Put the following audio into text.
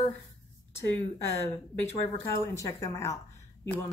To Beachwaver Co. and check them out. You will